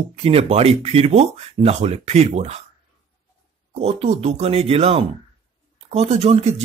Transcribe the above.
কিনে বাড়ি ফিরবো, না হলে ফিরবো না। কত দোকানে গেলাম, কতজনকে।